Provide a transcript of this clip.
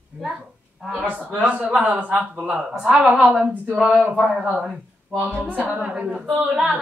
La hadal asxaabta, bal la hadal. Asxaabaa la hadlaa ma jirto, walaalayaal, faraxa qaada aniga waa maskaxda dhan. Oo.